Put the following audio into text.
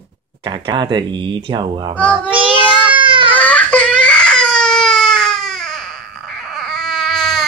嘎嘎的姨姨跳舞好吗？我不要。